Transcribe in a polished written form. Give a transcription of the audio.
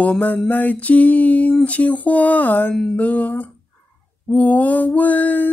我们来尽情欢乐。我问。